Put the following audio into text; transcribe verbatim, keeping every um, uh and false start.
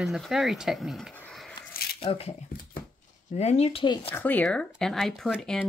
In the fairy technique. Okay. Then you take clear, and I put in